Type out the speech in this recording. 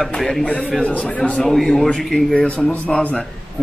A Boehringer fez essa fusão e hoje quem ganha somos nós, né?